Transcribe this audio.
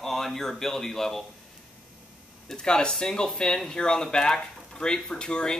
On your ability level. It's got a single fin here on the back, great for touring.